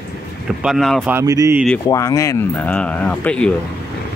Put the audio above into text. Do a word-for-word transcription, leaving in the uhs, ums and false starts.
Depan Alfamidi di Kwangen. Nah, apik yo.